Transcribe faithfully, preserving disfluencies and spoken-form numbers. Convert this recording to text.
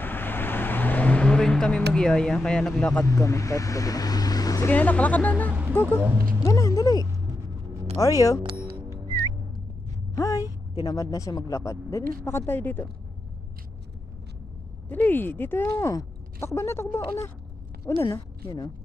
Boring kami magyaya, kaya naglakad kami kahit gabi na. Sige na, lakad na na. Go, go. Go na, dali. Oreo. Hi. Tinamad na siya maglakad. Dali na, lakad tayo dito. Dali, dito. Takbo na, takbo. Una. Una na, you know.